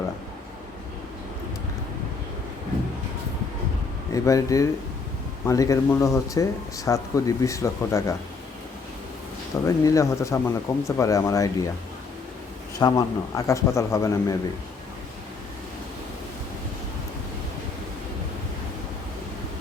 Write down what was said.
এই বাড়িটির মালিকের মূল্য হচ্ছে 7 কোটি 20 লক্ষ টাকা। তবে নিলে হয়তো সামান্য কমতে পারে, আমার আইডিয়া। সামান্য, আকাশ পাতাল হবে না মেবি।